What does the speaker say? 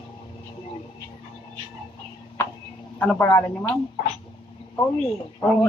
Anong pangalan niyo, ma'am? Omi. Omi.